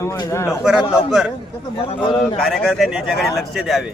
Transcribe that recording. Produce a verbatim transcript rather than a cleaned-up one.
लवकरात लवकर अ, कार्यकर्त्यांनी याच्याकडे लक्ष द्यावे.